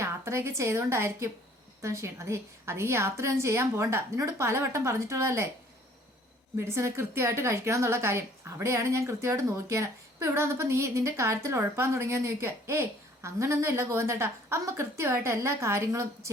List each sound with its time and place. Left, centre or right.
0.0 s a woman's voice: right
6.6 s a woman's voice: right